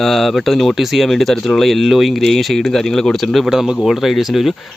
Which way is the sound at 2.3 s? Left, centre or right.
Centre.